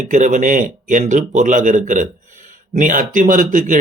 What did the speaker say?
இருக்கிறவனே என்று பொருளாக இருக்கிறது. நீ அத்திமரத்துக்கு